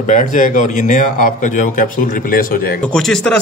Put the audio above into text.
बैठ जाएगा और ये नया आपका जो है वो कैप्सूल रिप्लेस हो जाएगा। तो कुछ इस तरह।